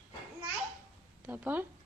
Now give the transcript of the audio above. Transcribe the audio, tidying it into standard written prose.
ନାଇଁ। তারপর?